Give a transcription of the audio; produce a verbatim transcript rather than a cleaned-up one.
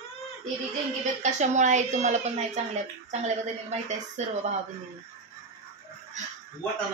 ते बी जंगी बेत कशामुळे आहे तुम्हाला पण नाही चांगल्या चांगल्या पद्धतीने माहित आहे सर्व भावा बहिणींना. वाटाणा.